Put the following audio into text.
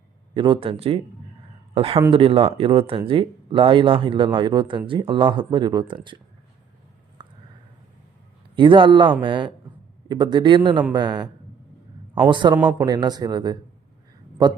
25, அல்ஹம்துலில்லாஹ் 25, லா இலாஹ இல்லல்லாஹ் 25, அல்லாஹ் அக்பர் 25. இது அல்லாமல் இப்போ திடீர்னு நம்ம அவசரமாக போன என்ன செய்கிறது?